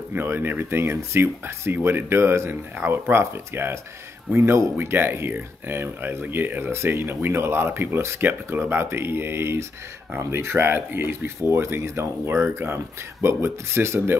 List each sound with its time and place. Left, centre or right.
0.1 s speech: right